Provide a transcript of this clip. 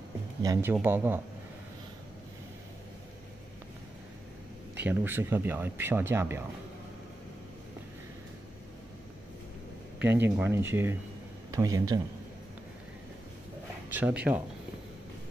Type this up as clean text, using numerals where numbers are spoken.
研究报告、铁路时刻表、票价表、边境管理区通行证、车票。